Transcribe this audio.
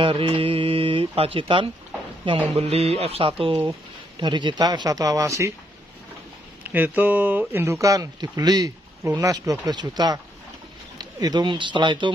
Dari Pacitan yang membeli F1 dari kita, F1 Awassi, itu indukan dibeli lunas 12 juta. Itu setelah itu